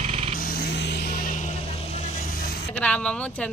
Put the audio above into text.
గ్రామము.